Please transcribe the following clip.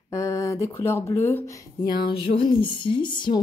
Des couleurs bleues, il y a un jaune ici, si on